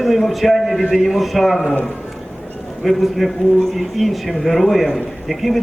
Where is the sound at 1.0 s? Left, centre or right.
Centre.